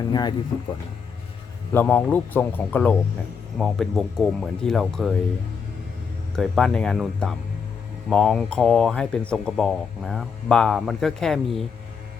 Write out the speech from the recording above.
มันง่ายที่สุดก่อน เรามองรูปทรงของกะโหลกเนี่ยมองเป็นวงกลมเหมือนที่เราเคยปั้นในงานนูนต่ำ มองคอให้เป็นทรงกระบอกนะบ่ามันก็แค่มี